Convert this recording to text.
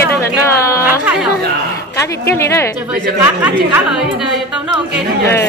Nó cá thì tiếc đi đây. Cá rồi tao nó ok.